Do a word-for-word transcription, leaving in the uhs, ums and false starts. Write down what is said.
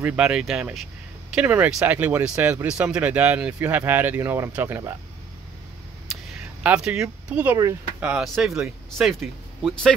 Battery damage. Can't remember exactly what it says, but it's something like that, and if you have had it, you know what I'm talking about. After you pulled over uh, safely, safety, safe.